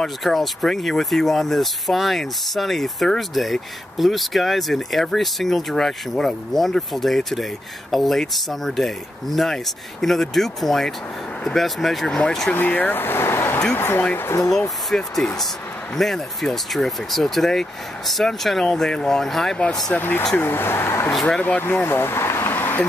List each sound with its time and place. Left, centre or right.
0.0 s speech: centre
12.5 s speech: left
14.9 s speech: centre
20.0 s speech: left
21.1 s speech: centre
21.4 s speech: left